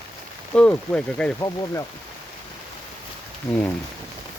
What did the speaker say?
เออกล้วยก็ใกล้จะพอบ่มแล้ว